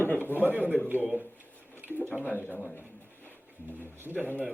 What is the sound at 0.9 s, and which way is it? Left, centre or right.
Speech, right.